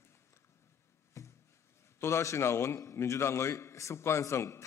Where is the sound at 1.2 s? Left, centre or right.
Left.